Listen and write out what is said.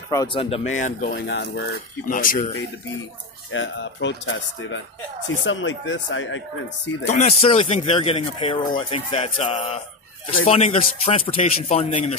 Crowds on demand going on where people are being paid to be at a protest event. See, something like this, I couldn't see that. Don't necessarily think they're getting a payroll. I think that there's funding, there's transportation funding, and there's